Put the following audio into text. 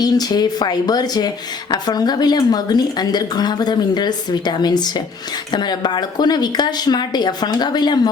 છે, ફાઈબર છે. આ ફણગાવેલા મગની અંદર ઘણા બધા મિનરલ્સ, વિટામિન્સ છે. તમારા બાળકોના વિકાસ માટે આ ફણગાવેલા